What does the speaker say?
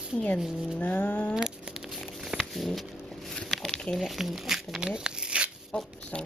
Cannot see. Okay, let me open it. Oh, sorry.